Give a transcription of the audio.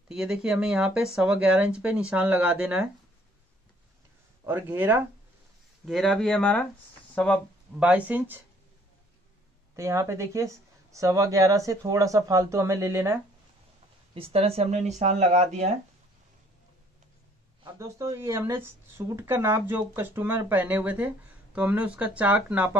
तो ये देखिए हमें यहाँ पे 11.25 इंच पे निशान लगा देना है। और घेरा भी है हमारा 22.25 इंच। तो यहाँ पे देखिए 11.25 से थोड़ा सा फालतू हमें ले लेना है। इस तरह से हमने निशान लगा दिया है। अब दोस्तों ये हमने सूट का नाप जो कस्टमर पहने हुए थे तो हमने उसका चाक नापा।